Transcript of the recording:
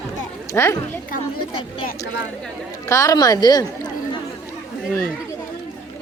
ஆ, காரமா இது? ம்.